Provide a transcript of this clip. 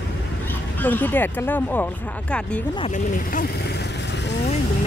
เบิ่งพี่แดดก็เริ่มออกแล้วค่ะ อากาศดีขนาดเลยมื้อนี้ เอ้า โอ้ย เบิ่งแ